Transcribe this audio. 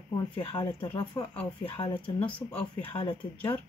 يكون في حالة الرفع أو في حالة النصب أو في حالة الجر.